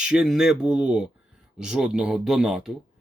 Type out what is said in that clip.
Ще не було жодного донату.